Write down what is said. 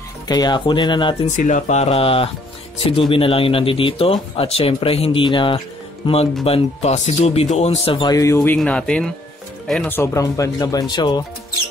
Kaya kunin na natin sila para si Dubi na lang yung nandito. At syempre hindi na magband pa si Dubi doon sa Vioyuwing natin. Ayan, oh, sobrang band na band siya oh.